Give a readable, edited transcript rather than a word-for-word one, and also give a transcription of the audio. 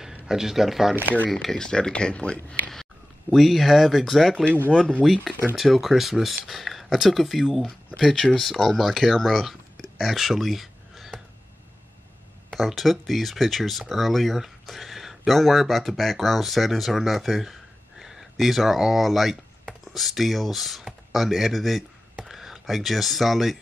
I just got to find a carrying case that it came with. We have exactly 1 week until Christmas. I took a few pictures on my camera, actually. I took these pictures earlier. Don't worry about the background settings or nothing. These are all like stills, unedited, like just solid.